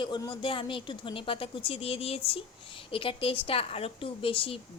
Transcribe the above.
ওর মধ্যে আমি একটু ধনে পাতা কুচি দিয়ে দিয়েছি, এটা টেস্টটা আর একটু বেশি।